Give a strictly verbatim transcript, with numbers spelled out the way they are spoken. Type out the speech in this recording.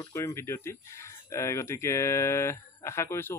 কৰিম ভিডিঅ'টি। গতিকে আশা কৰিছোঁ।